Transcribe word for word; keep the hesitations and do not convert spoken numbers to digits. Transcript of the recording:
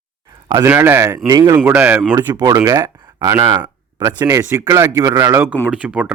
அதனால் நீங்களும் கூட முடிச்சு போடுங்க. ஆனால் பிரச்சனையை சிக்கலாக்கி விடுற அளவுக்கு முடிச்சு போட்டு.